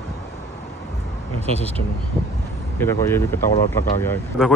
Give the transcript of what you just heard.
ऐसा सिस्टम है। ये देखो, ये भी कितना बड़ा ट्रक आ गया है। देखो।